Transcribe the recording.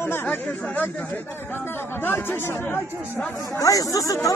Dayı susun tamam.